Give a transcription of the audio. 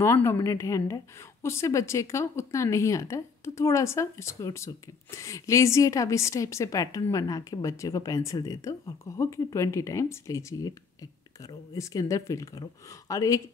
Non dominant hand है उससे बच्चे का उतना नहीं आता है, तो थोड़ा सा इसको it's okay. Lazy eight आप इस टाइप से पैटर्न बना के बच्चे को पेंसिल दे दो और कहो कि 20 times lazy eight करो, इसके अंदर फिल करो। और एक